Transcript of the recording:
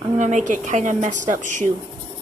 I'm gonna make it kind of messed up shoe.